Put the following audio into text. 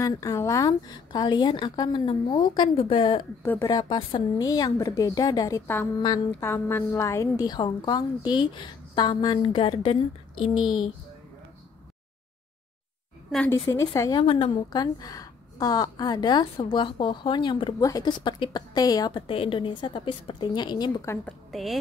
Alam, kalian akan menemukan beberapa seni yang berbeda dari taman-taman lain di Hong Kong di Taman Garden ini. Nah, di sini saya menemukan ada sebuah pohon yang berbuah itu seperti pete ya, pete Indonesia, tapi sepertinya ini bukan pete.